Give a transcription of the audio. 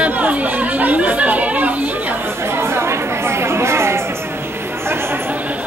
Un peu les news en ligne.